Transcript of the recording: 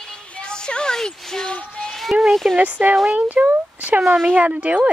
You're making a snow angel? Show Mommy how to do